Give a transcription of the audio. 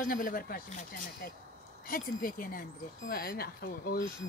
نەبوو لەبەر پاشی ماشانەکەی حەچم پێ تێناندرێ. ئەوش.